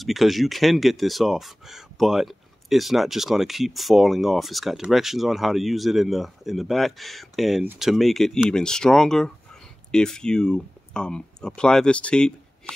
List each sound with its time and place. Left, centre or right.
0.0 s speech: centre